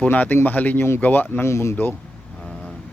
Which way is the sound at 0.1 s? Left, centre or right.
Left.